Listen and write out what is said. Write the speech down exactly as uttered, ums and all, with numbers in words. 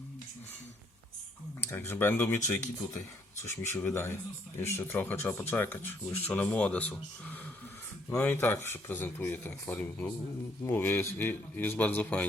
Także będą mieczyki tutaj, coś mi się wydaje. Jeszcze trochę trzeba poczekać, bo jeszcze one młode są. No i tak się prezentuje to akwarium. No, mówię, jest, jest bardzo fajnie.